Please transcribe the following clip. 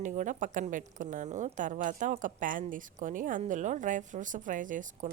కూడా పక్కన పెట్టుకున్నాను. తర్వాత ఒక ప్యాన్ తీసుకొని అందులో dry fruits fry చేసుకున్నాను.